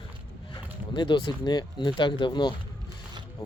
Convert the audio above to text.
Вони досить не так давно.